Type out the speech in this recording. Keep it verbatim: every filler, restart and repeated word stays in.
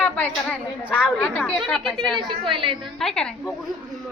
कापायचा राहिला आता केक कापायचा. शिकवायला इथं? आहे का नाही?